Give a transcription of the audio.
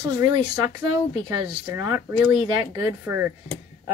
Really suck though, because they're not really that good for